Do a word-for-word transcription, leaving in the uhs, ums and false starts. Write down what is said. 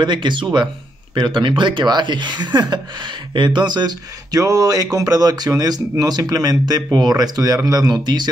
Puede que suba, pero también puede que baje. Entonces, yo he comprado acciones no simplemente por estudiar las noticias.